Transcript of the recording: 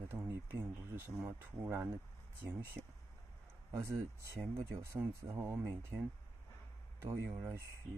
的动力并不是什么突然的警醒，而是前不久升职后，我每天都有了许。